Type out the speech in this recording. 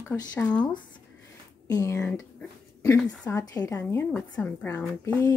Shells and sauteed onion with some brown beans.